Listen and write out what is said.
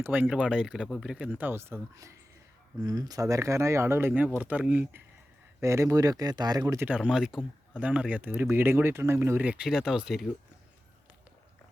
ഭയങ്കര പാടായിരിക്കുമല്ലോ. അപ്പോൾ ഇവരൊക്കെ എന്താ അവസ്ഥ? സാധാരണക്കാരായ ആളുകൾ ഇങ്ങനെ പുറത്തിറങ്ങി വേലയും പൂരമൊക്കെ താരം കുടിച്ചിട്ട് അർമാദിക്കും. അതാണ് അറിയാത്തത്. ഒരു ബീഡിയും കൂടി ഇട്ടിട്ടുണ്ടെങ്കിൽ പിന്നെ ഒരു രക്ഷയില്ലാത്ത അവസ്ഥയായിരിക്കും.